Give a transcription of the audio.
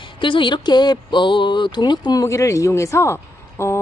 그래서 이렇게 동력 분무기를 이용해서